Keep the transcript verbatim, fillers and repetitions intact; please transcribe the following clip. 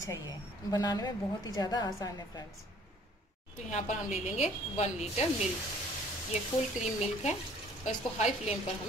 है ये बनाने में बहुत ही ज़्यादा आसान है फ्रेंड्स। तो यहाँ पर हम ले लेंगे one litre milk. ये full cream milk है और इसको हाई फ्लेम पर हमें।